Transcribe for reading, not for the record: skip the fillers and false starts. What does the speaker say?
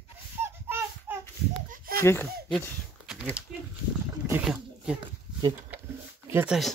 Gel, gel. Gel. Gel, gel, gel. Gel Tyson.